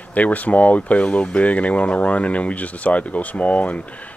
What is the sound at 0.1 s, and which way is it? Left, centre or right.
Speech, left.